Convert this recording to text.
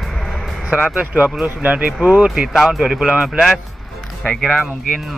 129.000 di tahun 2018, saya kira mungkin